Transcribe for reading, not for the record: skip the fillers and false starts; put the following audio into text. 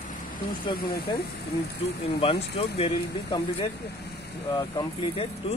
Two stroke in the sense, in one stroke there will be completed two.